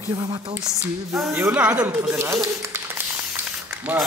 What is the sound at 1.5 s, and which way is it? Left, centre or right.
Speech, centre.